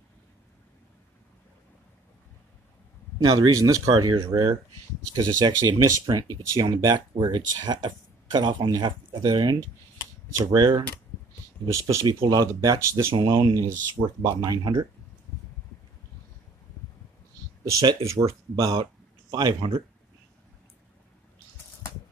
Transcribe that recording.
Now, the reason this card here is rare is because it's actually a misprint. You can see on the back where it's cut off on the half other end. It's a rare. It was supposed to be pulled out of the batch. This one alone is worth about 900. The set is worth about 500.